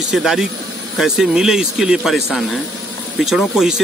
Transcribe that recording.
हिस्सेदारी कैसे मिले इसके लिए परेशान हैं। पिछड़ों को।